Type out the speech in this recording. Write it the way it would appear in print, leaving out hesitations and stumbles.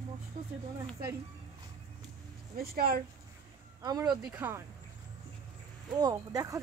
মৎস্য চেতনা hatchery, mister আমরদ্দি খান। ও দেখা।